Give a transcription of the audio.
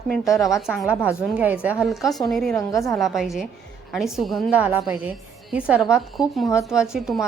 मिनटं रवा चांगला भाजून घ्यायचा आहे. हलका सोनेरी रंग झाला पाहिजे आणि सुगंध आला पाहिजे. ही सर्वात खूप महत्त्वाची तुम्हाला.